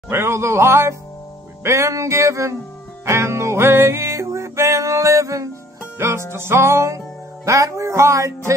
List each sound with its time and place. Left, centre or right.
0.1 s music: right
5.9 s music: right